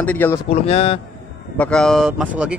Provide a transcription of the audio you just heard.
Nanti di jalur 10-nya bakal masuk lagi.